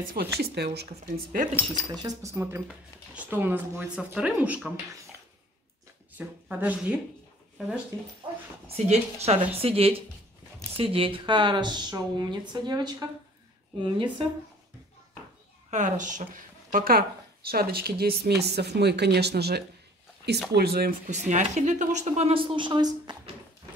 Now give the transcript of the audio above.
Вот чистое ушко, в принципе, это чистое. Сейчас посмотрим, что у нас будет со вторым ушком. Все, подожди, подожди. Сидеть, Шада, сидеть. Сидеть. Хорошо, умница, девочка. Умница. Хорошо. Пока Шадочке 10 месяцев, мы, конечно же, используем вкусняхи для того, чтобы она слушалась.